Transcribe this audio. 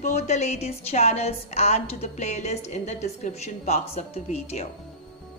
Both the ladies' channels and to the playlist in the description box of the video.